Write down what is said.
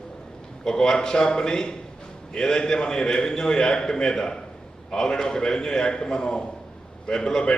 ఒక వర్క్షాప్ని ఏదైతే మన ఈ రెవెన్యూ యాక్ట్ మీద ఆల్రెడీ ఒక రెవెన్యూ యాక్ట్ మనం వెబ్లో.